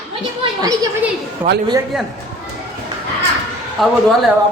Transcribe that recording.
વાલી વયા ગયા ને? આ બધું હાલે. હવે.